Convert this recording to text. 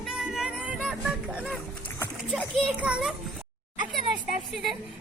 Bakalım. Çok iyi kalın. Arkadaşlar size.